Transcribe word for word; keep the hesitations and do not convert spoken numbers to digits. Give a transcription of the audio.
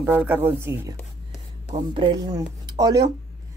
Compré el carboncillo. Compré el óleo.